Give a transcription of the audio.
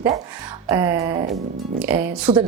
De suda.